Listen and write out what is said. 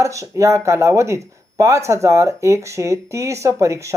मार्च या कालावधीत 5130 परीक्षा.